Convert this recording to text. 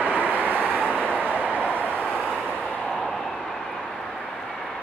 (no speech)